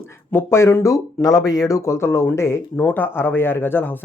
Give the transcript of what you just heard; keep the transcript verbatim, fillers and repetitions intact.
ముప్పై రెండు నలభై ఏడు కొలతల్లో ఉండే నూట అరవై ఆరు గజాల హౌస్.